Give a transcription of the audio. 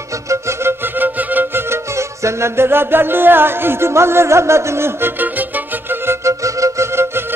Seninle beraberliğe ihtimal veremedim.